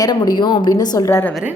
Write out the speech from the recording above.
ஏற முடியும் அப்படின்னு சொல்றாரு அவரு.